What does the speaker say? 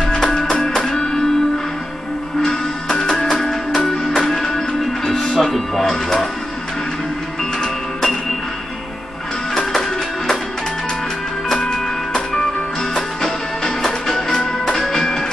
You suck at Bob Rock.